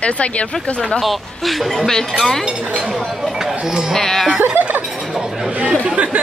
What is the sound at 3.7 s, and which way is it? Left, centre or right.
Speech, right.